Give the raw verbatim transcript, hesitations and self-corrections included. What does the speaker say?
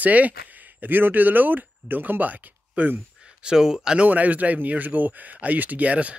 Say, if you don't do the load, don't come back. Boom. So I know when I was driving years ago, I used to get it.